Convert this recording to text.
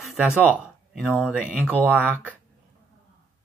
That's all. You know, the ankle lock.